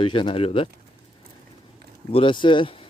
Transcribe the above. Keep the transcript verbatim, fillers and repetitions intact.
Janeiro'da. Burası.